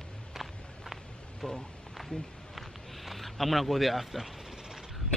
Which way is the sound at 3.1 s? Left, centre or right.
Centre.